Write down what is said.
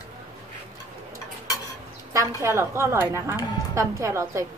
ตำแครอทก็อร่อยนะคะ ตำแครอทใส่